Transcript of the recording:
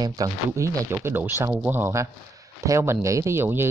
Em cần chú ý ngay chỗ cái độ sâu của hồ ha. Theo mình nghĩ thí dụ như.